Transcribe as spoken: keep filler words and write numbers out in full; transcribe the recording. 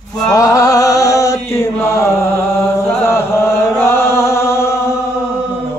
Fatima Zahra.